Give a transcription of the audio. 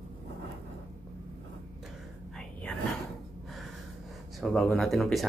Ayan. So bago natin umpisa.